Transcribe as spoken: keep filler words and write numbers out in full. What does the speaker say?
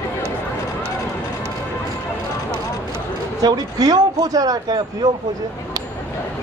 자, 우리 귀여운 포즈 하나 할까요? 귀여운 포즈.